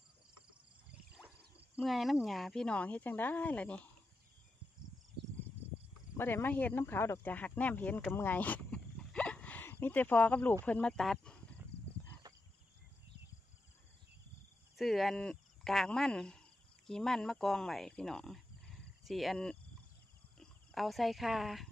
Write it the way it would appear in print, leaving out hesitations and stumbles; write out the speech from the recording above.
เมื่อยนำหญ้าพี่น้อง เฮ็ดจั่งใดล่ะนี่ บ่ได้มาเฮ็ดนำเขาดอกจ้ะ หากแนมเห็นก็เมื่อย มีแต่พ่อกับลูกเพิ่นมาตัด ซื้ออันกากมัน ขี้มันมากองไว้พี่น้อง สิอันเอาใส่ข่า